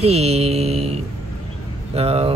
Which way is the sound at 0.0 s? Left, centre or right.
Centre.